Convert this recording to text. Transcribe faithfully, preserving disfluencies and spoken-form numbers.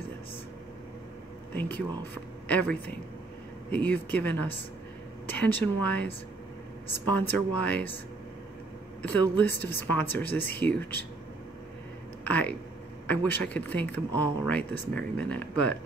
This. Thank you all for everything that you've given us, attention-wise, sponsor-wise. The list of sponsors is huge. I, I wish I could thank them all right this merry minute, but